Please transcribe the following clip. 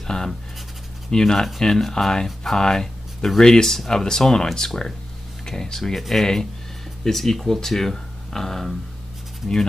mu naught Ni pi, the radius of the solenoid squared. Okay, so we get A is equal to mu